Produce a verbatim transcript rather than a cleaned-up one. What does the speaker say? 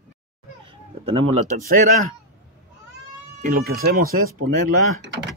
Ya tenemos la tercera. Y lo que hacemos es ponerla.